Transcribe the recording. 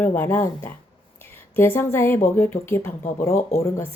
완화한다. 대상자의 목욕 돕기 방법으로 옳은 것은?